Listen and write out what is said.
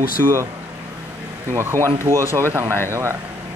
Xưa, nhưng mà không ăn thua so với thằng này các bạn.